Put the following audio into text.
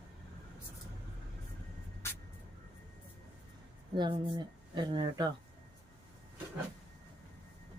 ഇതാണ് ഇങ്ങനെ വരുന്നത് കേട്ടോ.